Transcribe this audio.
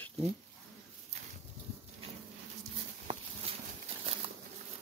شتو.